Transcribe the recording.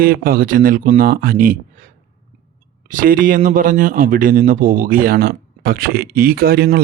പകച്ചു നിൽക്കുന്ന അനി ശരിയെന്ന് പറഞ്ഞ് അവിടെ നിന്ന് പോവുകയാണ്. പക്ഷേ ഈ കാര്യങ്ങൾ.